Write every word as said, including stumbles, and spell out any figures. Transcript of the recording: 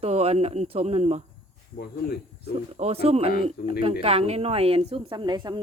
ตัวอันอันสมนั่นบ่ บ่ซุ่มนี่ซุ่ม โอ้ซุ่มอัน ซุ่มแดงๆ กลางๆน้อยๆอันซุ่มซ้ำใดซ้ำ